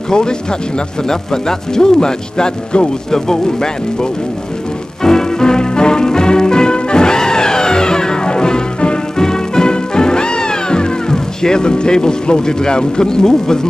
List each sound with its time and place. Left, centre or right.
0.1 s speech: left
5.0 s music: left